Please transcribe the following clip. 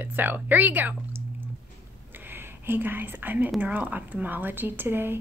So here you go. Hey guys, I'm at Neuroophthalmology today.